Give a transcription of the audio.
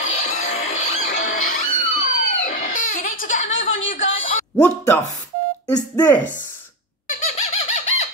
You need to get a move on, you guys. What the f is this?